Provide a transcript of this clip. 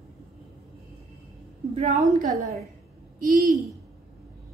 Brown color, E.